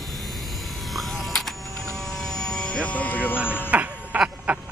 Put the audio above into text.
Yep, that was a good landing.